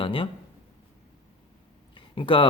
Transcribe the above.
아니야? 그러니까.